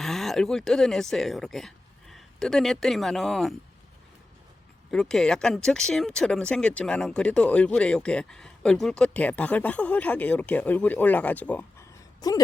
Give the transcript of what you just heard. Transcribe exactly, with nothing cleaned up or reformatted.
아, 얼굴 뜯어냈어요. 요렇게 뜯어냈더니만은 이렇게 약간 적심처럼 생겼지만은 그래도 얼굴에 이렇게 얼굴 끝에 바글바글하게 이렇게 얼굴이 올라가지고. 근데.